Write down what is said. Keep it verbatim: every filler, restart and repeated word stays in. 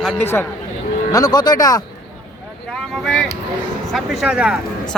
হাড্ডি শার্ট। নানু, কত এটা? দাম হবে ছাব্বিশ হাজার।